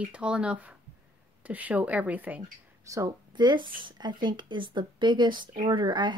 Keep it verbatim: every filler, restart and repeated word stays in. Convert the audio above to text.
Tall enough to show everything. So this, I think, is the biggest order I